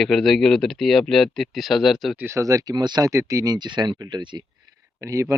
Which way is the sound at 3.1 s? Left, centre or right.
Right.